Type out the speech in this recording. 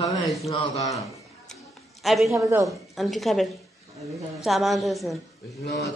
আবি খাবে তো, আন্টি খাবে, চা বানাতেছে।